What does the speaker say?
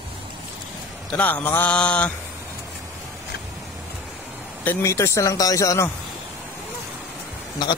Ito na, mga 10 meters na lang tayo sa ano. Naka